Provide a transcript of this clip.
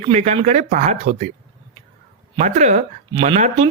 एकमेकांकडे पाहत होते, मात्र मनातून.